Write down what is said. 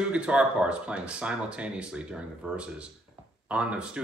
Two guitar parts playing simultaneously during the verses on the studio.